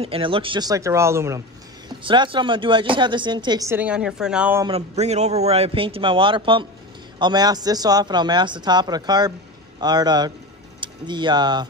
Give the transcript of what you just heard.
And it looks just like the raw aluminum. So that's what I'm going to do. I just have this intake sitting on here for now. I'm going to bring it over where I painted my water pump. I'll mask this off and I'll mask the top of the carb or the